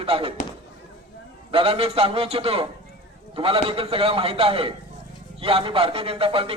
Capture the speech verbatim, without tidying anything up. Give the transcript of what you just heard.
आहेत. दादा, मी एक सांगू इच्छितो, तुम्हाला देखील सगळं माहित आहे की आम्ही भारतीय जनता पार्टी.